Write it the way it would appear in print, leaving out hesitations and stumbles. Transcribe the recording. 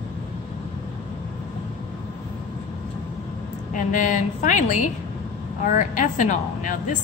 And then finally, our ethanol. Now this